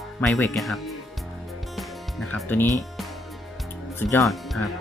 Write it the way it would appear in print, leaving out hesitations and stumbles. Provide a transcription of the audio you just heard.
ไมเวกนะครับ ตัวนี้ สุดยอดนะครับ